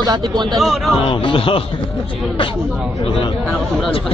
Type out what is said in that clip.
Date cuenta. No, no. Están acostumbrados.